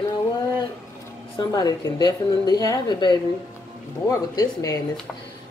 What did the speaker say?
You know what? Somebody can definitely have it, baby. Bored with this madness.